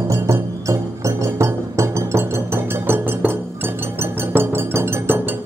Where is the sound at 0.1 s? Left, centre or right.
Right.